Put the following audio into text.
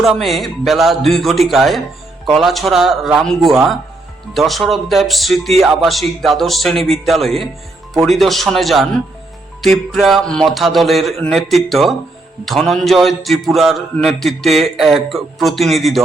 মিজোরামে বেলা 2 ঘটিকায় কলাছড়া রামগুয়া দশরথদেব স্মৃতি আবাসিক দ্বাদশ শ্রেণী বিদ্যালয়ে পরিদর্শনে যান তিপ্রা মথা দলের নেতৃত্ব ধনঞ্জয় ত্রিপুরার নেতৃত্বে এক প্রতিনিধি দল।